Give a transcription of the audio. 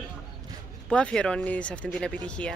Πού αφιερώνεις αυτήν την επιτυχία;